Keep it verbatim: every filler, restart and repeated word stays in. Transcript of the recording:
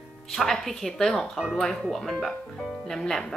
ชอบ applicator ของเขาด้วยหัวมันแบบแหลมๆแบบ